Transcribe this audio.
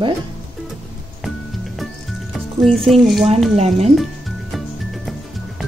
Squeezing 1 lemon.